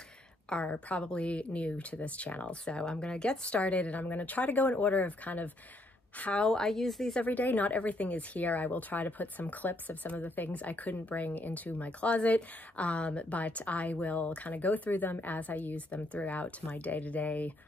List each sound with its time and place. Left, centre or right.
0.5 s speech: left
6.4 s speech: centre
7.2 s speech: left